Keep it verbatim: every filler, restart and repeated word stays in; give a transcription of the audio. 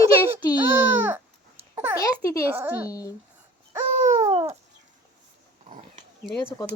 Tasty tasty tasty. দেখেছো কত?